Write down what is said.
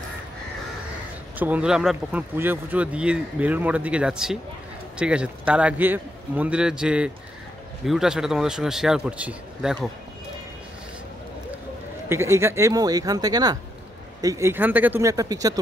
তো বন্ধুরা, আমরা কখন পুজো ফুজো দিয়ে বেলুড় মঠের দিকে যাচ্ছি, ঠিক আছে। তার আগে মন্দিরের যে ভিউটা সেটা তোমাদের সঙ্গে শেয়ার করছি, দেখো। এই মো, এইখান থেকে না, এইখান থেকে তুমি একটা পিকচার।